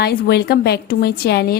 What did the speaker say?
Guys, welcome back to my channel.